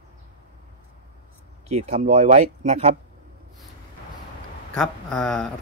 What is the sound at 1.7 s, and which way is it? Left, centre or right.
Speech, right.